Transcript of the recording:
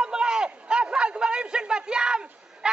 חבר'ה, איפה הגברים של בת ים?